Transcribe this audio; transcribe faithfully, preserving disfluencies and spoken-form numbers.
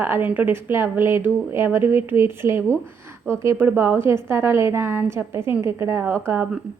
అదేంటో డిస్ప్లే అవ్వలేదు, ఎవరివి ట్వీట్స్ లేవు. ఓకే, ఇప్పుడు బాగు చేస్తారా లేదా అని చెప్పేసి ఇంక ఇక్కడ ఒక.